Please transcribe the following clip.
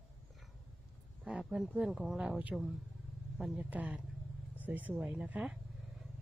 พาเพื่อนๆของเราชม บรรยากาศ สวยๆนะคะ